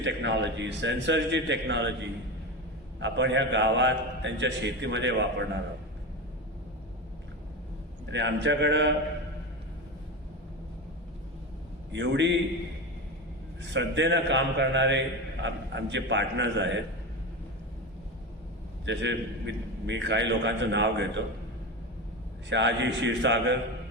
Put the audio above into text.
Technology, सेन्सरची technology आपण ह्या गावात त्यांच्या शेतीमध्ये वापरणार आहोत. आणि आमच्याकडं एवढी श्रद्धेनं काम करणारे आमचे पार्टनर्स आहेत. जसे मी काही लोकांचं नाव घेतो, शहाजी क्षीरसागर.